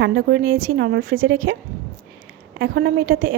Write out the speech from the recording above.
ঠান্ডা করে নিয়েছি নর্মাল ফ্রিজে রেখে। এখন আমি এটাতে